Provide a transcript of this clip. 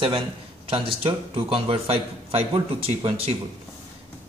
7 transistor to convert 5 volt to 3.3 volt.